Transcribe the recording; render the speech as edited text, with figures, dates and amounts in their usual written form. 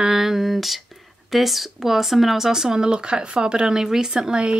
And this was something I was also on the lookout for, but only recently.